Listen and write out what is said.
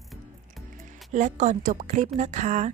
และก่อนจบคลิปนะคะ